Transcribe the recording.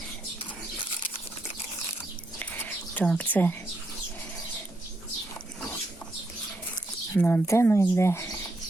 Так, це на антенну йде.